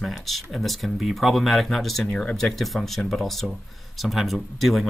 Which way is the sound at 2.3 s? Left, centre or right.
Centre.